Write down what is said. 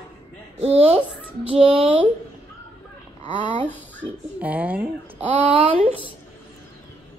Is Jane and.